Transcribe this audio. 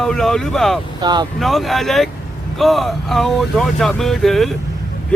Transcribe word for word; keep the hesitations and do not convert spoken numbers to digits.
เราหรือเปล่า ครับ น้องอเล็กก็เอาโทรศัพท์มือถือ